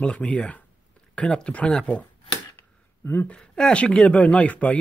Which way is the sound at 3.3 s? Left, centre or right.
Centre.